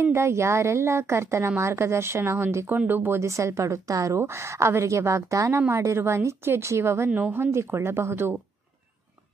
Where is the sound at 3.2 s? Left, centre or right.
Right.